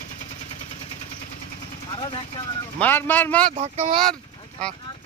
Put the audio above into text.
মার মার মার, ধাক্কা মার।